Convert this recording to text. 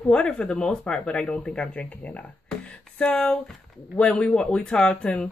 Water for the most part, but I don't think I'm drinking enough. So when we talked and